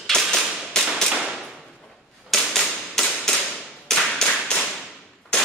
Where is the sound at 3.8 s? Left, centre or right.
Centre.